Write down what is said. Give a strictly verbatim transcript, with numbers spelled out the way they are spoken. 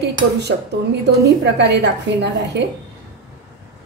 करू शकतो. मी दोन्ही प्रकारे दाखविणार आहे.